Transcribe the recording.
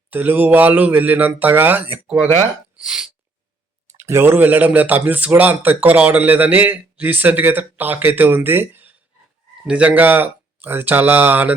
తెలుగు వాళ్ళు వెళ్ళినంతగా ఎక్కువగా ఎవరు వెళ్ళడం లేదు. తమిళ్స్ కూడా అంత ఎక్కువ రావడం లేదని రీసెంట్గా అయితే టాక్ అయితే ఉంది. నిజంగా అది చాలా.